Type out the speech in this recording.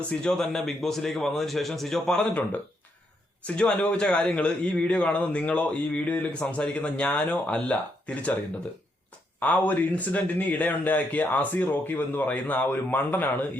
സിജോ തന്നെ ബിഗ് ബോസിലേക്ക് വന്നതിന് ശേഷം സിജോ പറഞ്ഞിട്ടുണ്ട്. സിജോ അനുഭവിച്ച കാര്യങ്ങൾ ഈ വീഡിയോ കാണുന്ന നിങ്ങളോ ഈ വീഡിയോയിലേക്ക് സംസാരിക്കുന്ന ഞാനോ അല്ല തിരിച്ചറിയേണ്ടത്. ആ ഒരു ഇൻസിഡന്റിന് ഇടയുണ്ടാക്കിയ അസി റോക്കി എന്ന് പറയുന്ന ആ ഒരു മണ്ടനാണ്.